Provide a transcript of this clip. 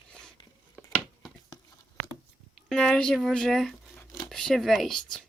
Na razie włożę przy wejść.